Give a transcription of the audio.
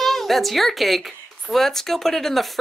That's your cake. Let's go put it in the